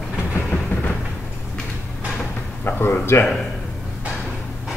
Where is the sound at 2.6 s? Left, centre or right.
Left.